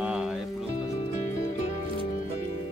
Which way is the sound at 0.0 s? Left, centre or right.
Centre.